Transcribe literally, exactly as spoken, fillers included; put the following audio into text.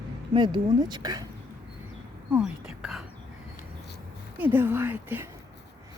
Медуночка. Ой, така. І давайте.